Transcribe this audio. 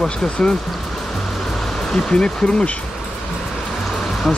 Başkasının ipini kırmış.